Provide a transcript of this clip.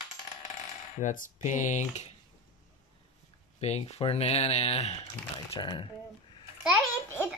That's pink. Pink for Nana. My turn. Daddy, it